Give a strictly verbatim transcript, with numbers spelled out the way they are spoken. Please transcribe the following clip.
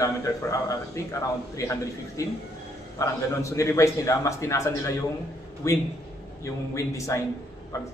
Kilometer per hour, I think around three hundred fifteen, parang ganun. So nirevise nila, mas tinaasan nila yung wind, yung wind design. Pag